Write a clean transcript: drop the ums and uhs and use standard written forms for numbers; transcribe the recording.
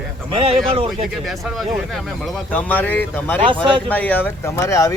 મેં એ પણ ઓળખે છે. બેસાડવા જોઈએ ને, અમે મળવા. તમારી ફરજમાં એ આવે કે તમારે આવી.